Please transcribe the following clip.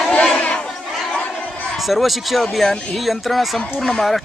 सर्व शिक्षा अभियान ही यंत्रणा संपूर्ण महाराष्ट्र.